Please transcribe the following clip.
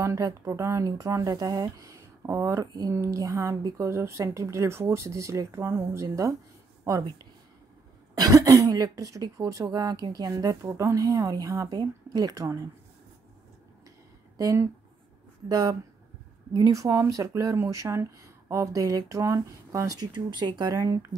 Proton और neutron रहता है और इन यहाँ because of centripetal force this electron moves in the orbit. Electrostatic force होगा क्योंकि अंदर प्रोटॉन है और यहाँ पे इलेक्ट्रॉन है। Then the uniform circular motion of the electron constitutes a current.